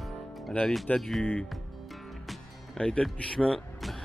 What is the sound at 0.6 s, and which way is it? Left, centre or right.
Speech, left.